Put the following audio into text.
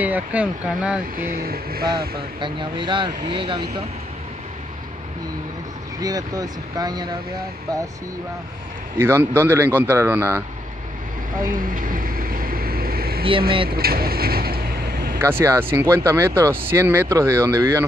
Acá hay un canal que va para Cañaveral, riega, ¿viste? Y riega todas esas cañas, va así, va. ¿Y dónde lo encontraron? Hay 10 metros por ahí. Casi a 50 metros, 100 metros de donde vivían.